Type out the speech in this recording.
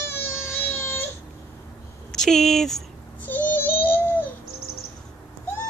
Cheese.